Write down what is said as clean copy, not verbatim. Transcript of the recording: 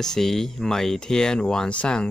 习，每天晚上。